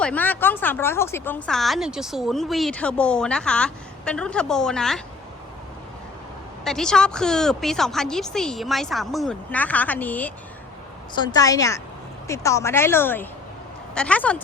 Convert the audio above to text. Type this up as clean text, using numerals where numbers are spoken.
วยมากกล้อง 360 องศา 1.0 V Turbo นะคะ เป็นรุ่นเทอร์โบนะ แต่ที่ชอบคือปี 2024 ไมล์30,000 นะคะคันนี้ สนใจเนี่ย ติดต่อมาได้เลย แต่ถ้าสน